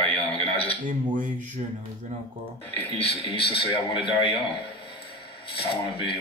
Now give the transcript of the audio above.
Young, and I just Et mourir jeune, revenons encore. He used to say, "I want to die young. I want to be